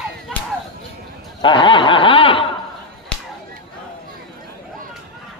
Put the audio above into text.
ఆహా.